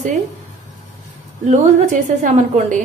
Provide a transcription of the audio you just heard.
లూజ్గా చేసేసామనుకోండి.